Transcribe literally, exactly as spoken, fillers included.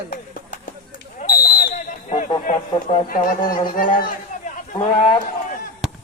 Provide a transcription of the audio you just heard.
সুন্দর শট করতে আসছে আমাদের হরিখোলার প্লেয়ার।